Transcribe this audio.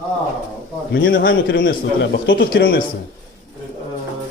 Мені негайно керівництво треба. Хто тут керівництво?